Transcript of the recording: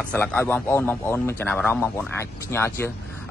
ស្លឹកឲ្យបងប្អូនបងប្អូនមានចំណាប់អារម្មណ៍បងប្អូនអាចផ្ញើជា